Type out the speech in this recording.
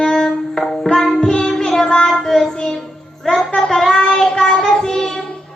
कंठी मिरवा तुळसी, व्रत करा एकादशी.